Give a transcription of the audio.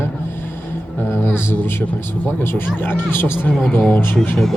Zwróćcie Państwo uwagę, że już jakiś czas temu dołączył się do